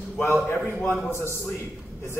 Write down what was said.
While everyone was asleep, his